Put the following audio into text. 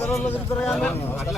తిరుగుతారు.